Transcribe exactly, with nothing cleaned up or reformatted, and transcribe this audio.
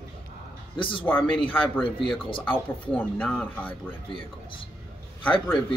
This is why many hybrid vehicles outperform non-hybrid vehicles. Hybrid